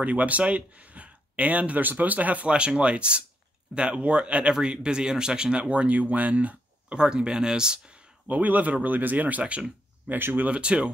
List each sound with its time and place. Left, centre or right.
0.0 s speech: right
7.0 s speech: centre
8.3 s speech: right
10.4 s speech: right